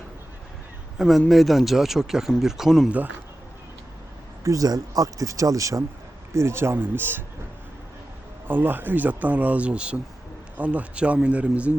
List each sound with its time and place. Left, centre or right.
0.9 s a man's voice: centre
4.4 s speech: right
8.4 s speech: right